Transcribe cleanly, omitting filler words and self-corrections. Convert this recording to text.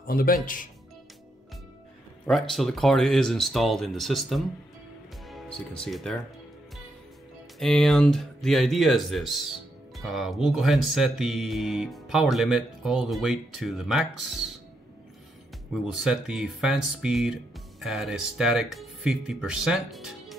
on the bench. All right, so the card is installed in the system, so you can see it there. And the idea is this. We'll go ahead and set the power limit all the way to the max. We will set the fan speed at a static 50%.